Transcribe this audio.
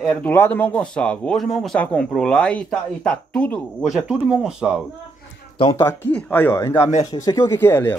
Era do lado do Irmão Gonçalo. Hoje o Irmão Gonçalo comprou lá e tá tudo. Hoje é tudo Irmão Gonçalo. Então tá aqui, aí ó, ainda mexe. Isso aqui o que que é, Léo?